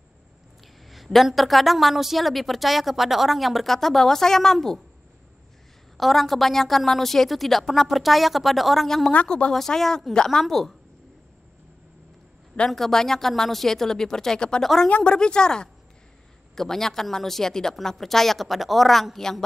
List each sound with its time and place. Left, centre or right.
0.8 s a woman's voice: centre
5.9 s a woman's voice: centre
12.6 s a woman's voice: centre